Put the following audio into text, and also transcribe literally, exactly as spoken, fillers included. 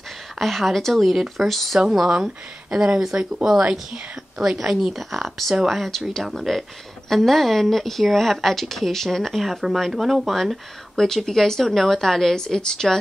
I had it deleted for so long, and then I was like, well, I can't, like, I need the app, so I had to re-download it. And then here I have education. I have Remind one oh one, which if you guys don't know what that is, it's just